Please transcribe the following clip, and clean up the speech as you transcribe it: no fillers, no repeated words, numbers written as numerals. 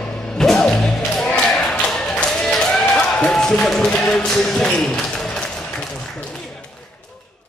Thanks so much for the great change.